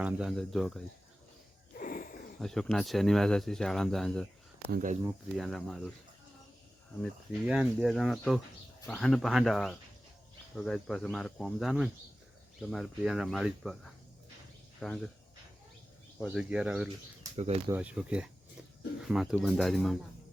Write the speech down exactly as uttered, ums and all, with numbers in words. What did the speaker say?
શાળામાં જવાનું છે. જો ગાઈસ, અશોકના શનિવાર છે, શાળામાં જવાનું છે. અને ગાઈસ, હું પ્રિયાન રમાડું છું. અમે પ્રિયાન બે જણા તો પહાણ પહાણ. તો ગાઈસ, પછી મારે કોમ જવાનું હોય ને તો મારે પ્રિયાન રમાડી જ પડે, કારણ કે પછી ઘેર આવે એટલે. તો ગાઈસ, જો અશોકે માથું બંધારી મમ્મી.